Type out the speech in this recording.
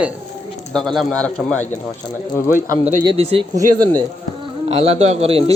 দরকার আপনার আরেক সময় আইগেন, সমস্যা নাই। ওই আপনারা ইয়ে দিছি, খুশি আছেন নে? আল্লাহ দোয়া করেন।